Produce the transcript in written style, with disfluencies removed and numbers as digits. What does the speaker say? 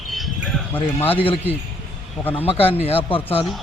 మరి మాదిగలకి ఒక నమ్మకాన్ని ఏర్పరచాలి.